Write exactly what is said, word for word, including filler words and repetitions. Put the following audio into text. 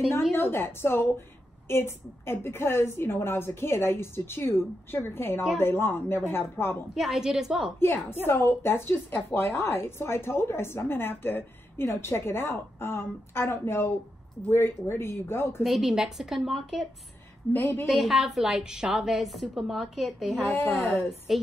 Did not know that. So it's and because, you know, when I was a kid, I used to chew sugar cane all Yeah. day long, never had a problem. Yeah, I did as well. Yeah, Yeah. So that's just F Y I. So I told her, I said, I'm gonna have to, you know, check it out. Um, I don't know where, where do you go? 'Cause Maybe Mexican markets. Maybe. They have like Chavez supermarket. They have uh, Yes.